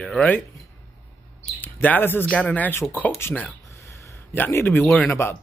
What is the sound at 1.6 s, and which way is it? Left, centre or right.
Speech, left.